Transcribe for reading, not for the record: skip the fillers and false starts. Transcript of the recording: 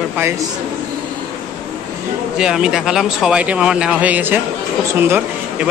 পায়েস যে আমি দেখালাম, সব আইটেম আমার নেওয়া হয়ে গেছে, খুব সুন্দর। এবার।